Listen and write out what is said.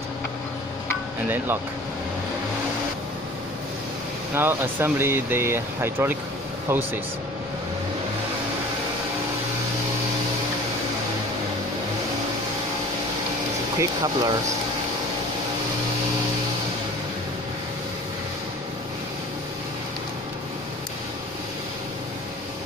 And then lock. Now assembly the hydraulic hoses. Quick couplers.